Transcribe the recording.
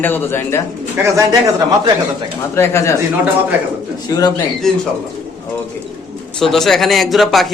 কত জাইন্ডা? কাকা জাইন্ডা 1000 টাকা, মাত্র 1000 টাকা। মাত্র 1000? জি, নটা মাত্র 1000 টাকা। শিওর আপনি? জি ইনশাআল্লাহ। ওকে। সো দর্শক, এখানে এক জোড়া পাখি।